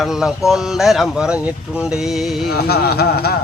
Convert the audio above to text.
കൊണ്ടുവരാൻ പറഞ്ഞിട്ടുണ്ട്.